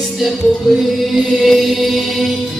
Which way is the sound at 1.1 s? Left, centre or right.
Centre.